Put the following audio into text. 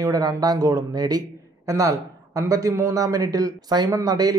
രണ്ടാം ഗോളും നേടി. എന്നാൽ 53-ാം മിനിറ്റിൽ സൈമൺ നടേലി.